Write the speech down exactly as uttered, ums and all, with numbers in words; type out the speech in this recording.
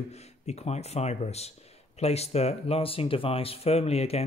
be quite fibrous. Place the lancing device firmly against